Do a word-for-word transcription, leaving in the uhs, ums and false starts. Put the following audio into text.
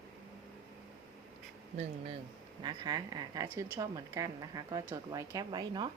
หนึ่ง หนึ่ง นะคะอ่าถ้าชื่นชอบเหมือนกันนะคะ ก็จดไว้แคปไว้เนาะ